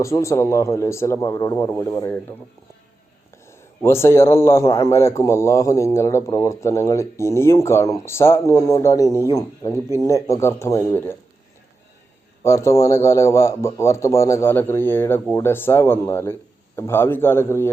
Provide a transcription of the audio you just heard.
റസൂൽ സല്ലല്ലാഹു അലൈഹി വസല്ലം അവരോട് മറുപടി പറയേണ്ടത്. വസയറല്ലാഹു അമലക്കും, അള്ളാഹു നിങ്ങളുടെ പ്രവർത്തനങ്ങൾ ഇനിയും കാണും. സ എന്ന് വന്നുകൊണ്ടാണ് ഇനിയും അല്ലെങ്കിൽ പിന്നെ എന്നൊക്കെ അർത്ഥമായി വരിക. വർത്തമാനകാല ക്രിയയുടെ കൂടെ സ വന്നാൽ ഭാവി കാല ക്രിയ.